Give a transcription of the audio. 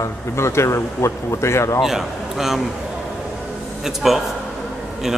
The military, what they have to offer? Yeah, it's both.